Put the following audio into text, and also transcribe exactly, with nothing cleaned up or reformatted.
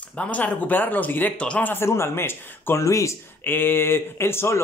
Vamos a recuperar los directos, vamos a hacer uno al mes con Luis, eh, él solo.